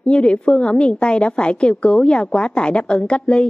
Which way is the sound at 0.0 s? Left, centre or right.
Left.